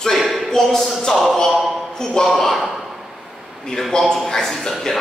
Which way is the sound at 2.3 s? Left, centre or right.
Centre.